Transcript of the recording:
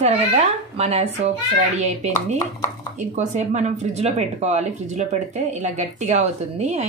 సరే కదా, మన సోప్స్ రెడీ అయిపోయింది. ఇది కొద్దిసేపు మనం ఫ్రిడ్జ్లో పెట్టుకోవాలి. ఫ్రిడ్జ్లో పెడితే ఇలా గట్టిగా అవుతుంది.